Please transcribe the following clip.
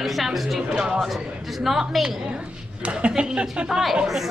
You sound stupid or not does not mean that you need to be biased.